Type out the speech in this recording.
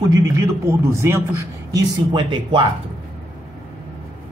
Dividido por 254.